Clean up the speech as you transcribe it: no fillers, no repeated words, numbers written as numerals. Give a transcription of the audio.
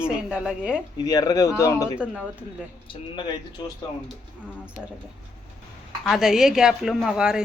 చేయండి అలాగే. ఇది ఎర్రగా అవుతూ ఉంటది. అవుతుంది అవుతుంది. చిన్నగా అయితే చూస్తూ ఉండు. సరేలే. అది అయ్యే గ్యాప్లో మా వారు.